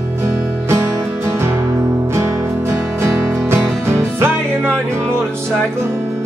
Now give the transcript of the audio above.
Flying on your motorcycle.